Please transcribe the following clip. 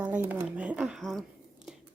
Dalej mamy, aha,